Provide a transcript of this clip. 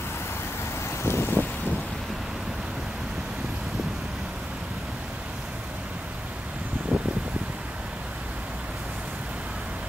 (no speech)